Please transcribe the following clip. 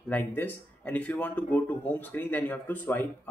like this. And if you want to go to home screen, then you have to swipe